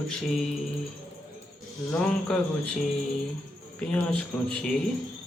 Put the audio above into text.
কুচি, লঙ্কা কুচি, পেঁয়াজ কুচি।